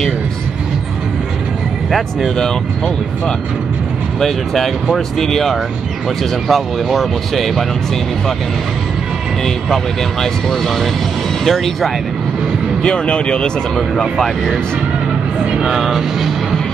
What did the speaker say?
Years. That's new though. Holy fuck. Laser tag, of course DDR, which is in probably horrible shape. I don't see any probably damn high scores on it. Dirty Driving. Deal or No Deal, this hasn't moved in about 5 years.